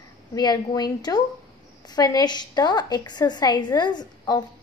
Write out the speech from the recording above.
We are going to finish the exercises of